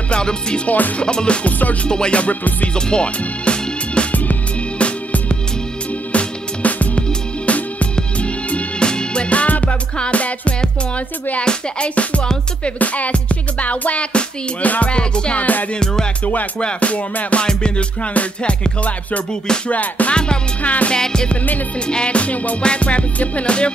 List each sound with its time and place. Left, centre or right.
0.1 s music: left
0.7 s music: left
0.9 s music: left
1.6 s music: left
1.9 s music: left
11.9 s music: left
14.9 s music: left
16.5 s music: left
20.9 s music: centre; by 22.6 s left
22.6 s music: left